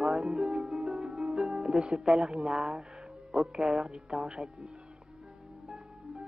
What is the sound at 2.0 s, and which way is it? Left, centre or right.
Speech, centre.